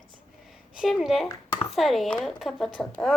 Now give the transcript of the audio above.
Şimdi sarıyı kapatalım.